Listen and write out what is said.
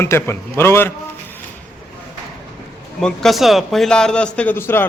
कोणत्या पण, बरोबर. मग कसं, पहिला अर्ध असते का दुसरा?